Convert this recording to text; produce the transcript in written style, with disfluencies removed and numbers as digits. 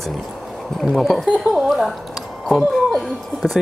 に。まあ、ほら、子供はいい。別に。